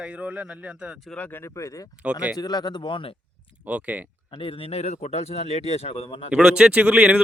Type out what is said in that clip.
5 రోజులే నల్లి అంత చిగురాకు ఎండిపోయేది. చిగురాకు అంతా బాగున్నాయి. ఓకే. అంటే నిన్న ఈరోజు కొట్టాల్సిన లేట్ చేసాను కదా మొన్న. ఇప్పుడు వచ్చే చిగుర్లు 8.